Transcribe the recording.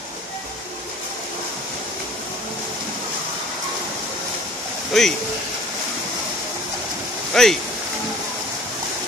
はい。はい。